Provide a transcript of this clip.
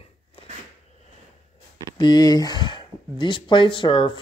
These plates are